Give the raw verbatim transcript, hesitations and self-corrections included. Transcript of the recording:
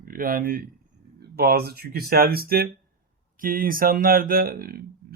Yani bazı, çünkü serviste ki insanlar da.